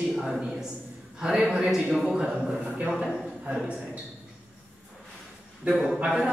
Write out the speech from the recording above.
HERBS, हरे भरे चीजों को खत्म करना क्या होता है? हर्बिसाइड। देखो अगर